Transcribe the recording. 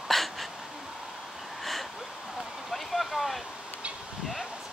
What if I go? Yeah?